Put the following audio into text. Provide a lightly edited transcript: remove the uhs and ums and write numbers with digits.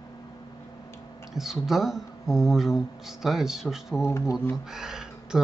И сюда мы можем вставить все, что угодно.